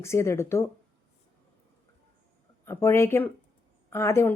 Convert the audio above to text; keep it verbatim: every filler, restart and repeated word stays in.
Mix ചെയ്തെടുത്തു. അപ്പോഴേക്കും ആദ്യം.